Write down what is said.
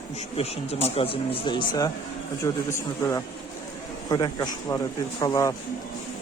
5-ci mağazinimizdə isə gördüyünüz kimi belə xörək qaşıqları, vilkalar.